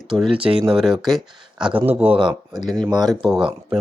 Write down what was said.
തൊഴിൽ ചെയ്യുന്നവരൊക്കെ അകന്നു പോകാം, അല്ലെങ്കിൽ മാറിപ്പോകാം.